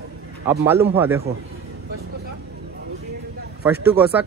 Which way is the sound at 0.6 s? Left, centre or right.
Centre.